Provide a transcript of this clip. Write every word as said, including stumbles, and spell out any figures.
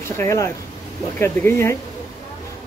Shaqa helaayo waa kaa degan yahay.